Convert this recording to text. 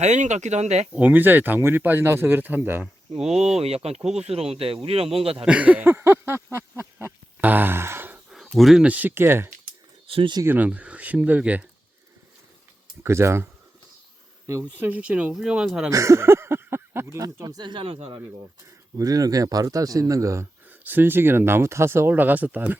자연인 같기도 한데. 오미자에 당분이 빠져나와서 그렇단다. 오, 약간 고급스러운데 우리랑 뭔가 다른데. 아, 우리는 쉽게, 순식이는 힘들게. 그자. 순식 씨는 훌륭한 사람이고 우리는 좀 센스하는 사람이고. 우리는 그냥 바로 딸 수 있는 거. 순식이는 나무 타서 올라가서 따는.